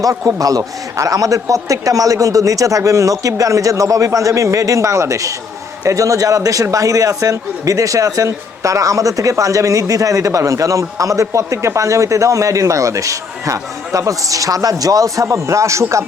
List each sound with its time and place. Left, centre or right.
0.0 s a man's voice: right